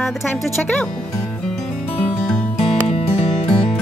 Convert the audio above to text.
the time to check it out.